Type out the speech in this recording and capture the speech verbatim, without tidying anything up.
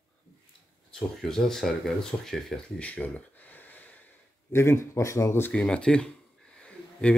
Çox gözəl, səliqəli, çox keyfiyyətli iş görülüb. Evin başlanğıc qiyməti evin